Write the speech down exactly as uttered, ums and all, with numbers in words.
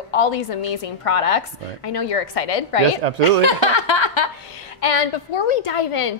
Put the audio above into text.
All these amazing products. Right. I know you're excited, right? Yes, absolutely. And before we dive in